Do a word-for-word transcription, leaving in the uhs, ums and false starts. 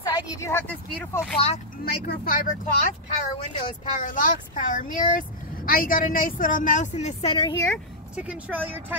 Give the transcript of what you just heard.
Side, you do have this beautiful black microfiber cloth, power windows, power locks, power mirrors. Uh, you got a nice little mouse in the center here to control your touch.